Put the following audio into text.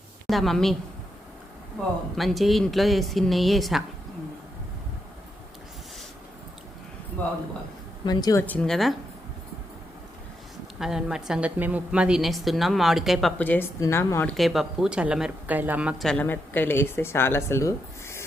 Mummy? బాగుంది. మంచిగా ఇంట్లో చేసి నెయ్యి వేసా. బాగుంది బాగుంది. మంచిగా వచ్చింది కదా. అదనమాట సంగతి. మేము ఉప్మా తినేస్తున్నాం, మామిడికాయ పప్పు చేస్తున్నాం. మామిడికాయ పప్పు, చల్లమిరపకాయలు. అమ్మకి చల్లమిరపకాయలు వేస్తే చాలా అసలు.